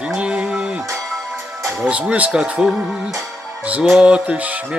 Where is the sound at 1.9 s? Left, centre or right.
Right.